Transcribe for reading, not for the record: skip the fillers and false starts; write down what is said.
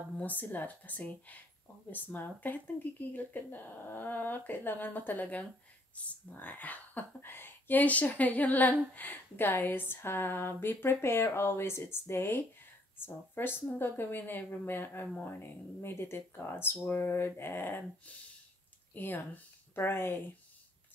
Mo sila kasi always smile. Kahit nanggigigil ka na, kailangan mo talagang smile. Yan, sure. Yun lang, guys. Be prepared always. It's day. So, first mong gagawin every morning, meditate God's word and yun, pray.